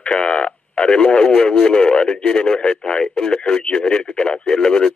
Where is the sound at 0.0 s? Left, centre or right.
Left.